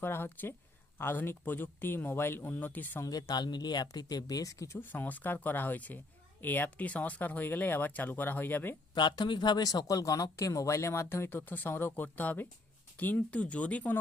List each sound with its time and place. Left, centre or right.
0.0 s speech: left
3.0 s speech: left
4.8 s speech: left
9.0 s speech: left
9.8 s speech: left